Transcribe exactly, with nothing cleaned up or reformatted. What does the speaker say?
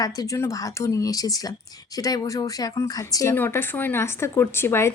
রাতের জন্য ভাতও নিয়ে এসেছিলাম, সেটাই বসে বসে এখন খাচ্ছি। এই নটার সময় নাস্তা করছি বাড়িতে।